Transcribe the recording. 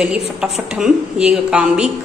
चलिए फटाफट हम ये काम भी।